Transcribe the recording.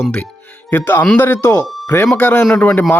ఉంది. అందరితో ప్రేమకరమైనటువంటి.